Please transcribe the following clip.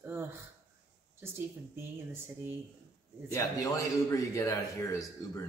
Ugh, just even being in the city. Yeah, the only Uber you get out here is Uber.